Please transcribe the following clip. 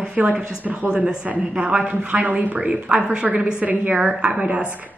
I feel like I've just been holding this in and now I can finally breathe. I'm for sure gonna be sitting here at my desk.